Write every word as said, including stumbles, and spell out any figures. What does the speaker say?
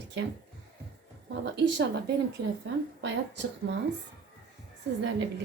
Valla inşallah benim künefem bayat çıkmaz. Sizlerle birlikte.